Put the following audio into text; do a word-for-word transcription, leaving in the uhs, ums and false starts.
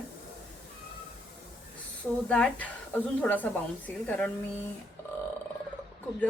So that अजून थोडासा bounce येईल, कारण मी अं, खूप जास्त.